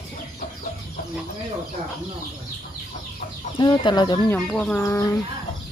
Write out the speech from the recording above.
แต่เราจะไม่ยอมบัวมา.